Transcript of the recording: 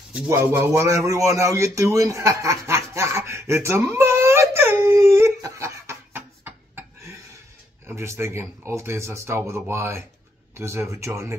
Well, well, well, everyone, how you doing? It's a Monday! I'm just thinking, all days that start with a Y deserve a John.